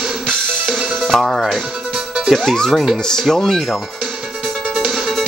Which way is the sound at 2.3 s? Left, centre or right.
Centre.